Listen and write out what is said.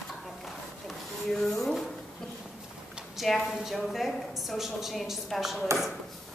I've got it, thank you. Jackie Jovic, Social Change Specialist,